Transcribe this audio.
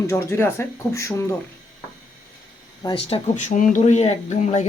জর্জরে আছে, খুব সুন্দর রাইসটা, খুব সুন্দরই একদম লাগে।